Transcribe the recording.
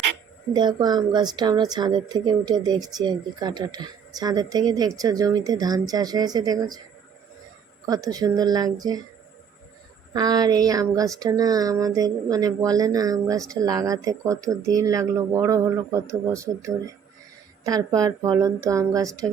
দেখো আম গাছটা আমরা ছাদের থেকে উঠে দেখছি আর কি, কাটাটা ছাদের থেকে দেখছো, জমিতে ধান চাষ হয়েছে, দেখেছো কত সুন্দর লাগছে। আর এই আম গাছটা না আমাদের মানে বলে না, আম গাছটা লাগাতে কত দিন লাগলো, বড় হলো কত বছর ধরে, তারপর ফলন তো আম গাছটা।